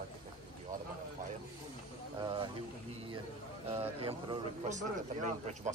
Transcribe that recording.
Architect of the Ottoman Empire. The emperor requested that the main bridge must